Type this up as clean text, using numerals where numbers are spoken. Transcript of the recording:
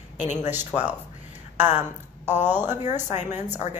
in English 12. All of your assignments are going